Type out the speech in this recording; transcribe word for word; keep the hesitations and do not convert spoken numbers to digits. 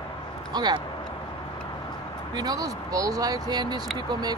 Okay. You know those bullseye candies that people make?